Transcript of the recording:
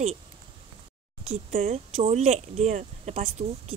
Kita colek dia. Lepas tu,